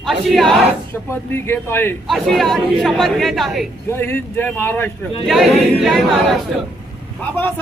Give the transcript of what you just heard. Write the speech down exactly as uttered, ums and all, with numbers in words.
अशी आज शपथ मी घेत आहे. अशी आज शपथ घेत आहे. जय हिंद, जय महाराष्ट्र. जय हिंद, जय महाराष्ट्र. बाबा.